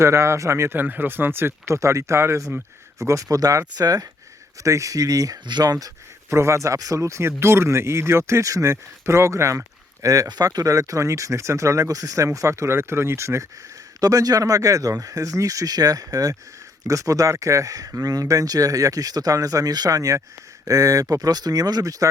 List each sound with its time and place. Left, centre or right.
0.0 s speech: right
0.8 s speech: right
4.6 s speech: right
6.3 s speech: right
14.0 s speech: right